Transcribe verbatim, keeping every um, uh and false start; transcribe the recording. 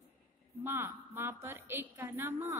माँ, माँ पर एक काना माँ।